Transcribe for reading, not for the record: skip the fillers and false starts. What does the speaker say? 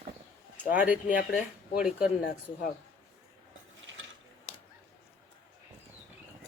તો આ રીતની આપણે પોળી કરી નાખશું હાવ.